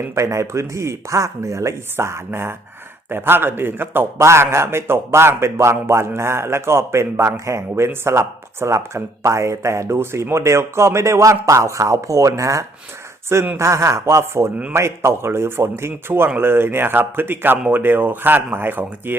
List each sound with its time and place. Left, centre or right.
0.1 s a man's voice: right